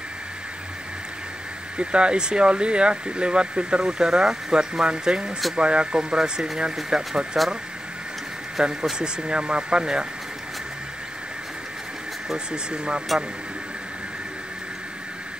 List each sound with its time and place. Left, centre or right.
1.8 s speech: right
3.8 s speech: centre
8.6 s speech: centre
12.7 s speech: right